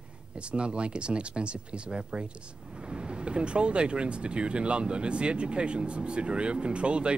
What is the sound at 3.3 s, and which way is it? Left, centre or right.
Speech, right.